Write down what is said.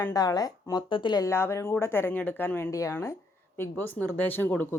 രണ്ടാളെ മൊത്തത്തിൽ എല്ലാവരും കൂടെ തിരഞ്ഞെടുക്കാൻ വേണ്ടിയാണ് ബിഗ് ബോസ് നിർദ്ദേശം കൊടുക്കുന്നത്.